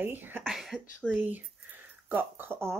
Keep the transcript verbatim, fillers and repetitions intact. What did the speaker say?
I actually got cut off.